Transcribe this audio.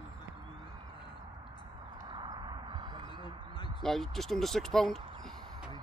Right, just under 6 pound.